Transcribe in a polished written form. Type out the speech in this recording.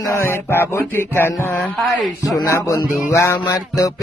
নয় পাবো ঠিকানা, সোনা বন্ধু আমার তো।